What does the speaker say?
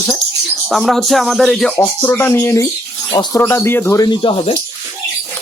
তো আমরা হচ্ছে আমাদের এই যে অস্ত্রটা নিয়ে নিই, অস্ত্রটা দিয়ে ধরে নিতে হবে।